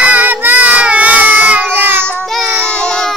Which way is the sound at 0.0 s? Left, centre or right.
Right.